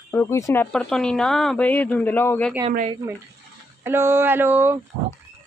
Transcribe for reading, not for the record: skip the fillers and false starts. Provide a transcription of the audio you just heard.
और कोई स्नैपर तो नहीं ना भाई, धुंधला हो गया कैमरा, एक minute. Hello hello.